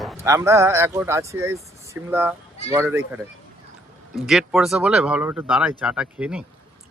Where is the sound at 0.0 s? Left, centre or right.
Centre.